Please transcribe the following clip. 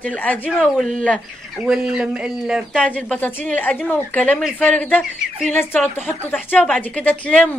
القديمة بتاع دي البطاطين القديمة والكلام الفارغ ده، في ناس تقعد تحطه تحتها وبعد كده تلم.